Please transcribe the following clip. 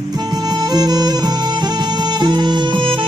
(no speech)